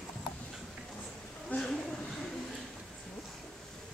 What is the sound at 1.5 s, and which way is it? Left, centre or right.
Speech, left.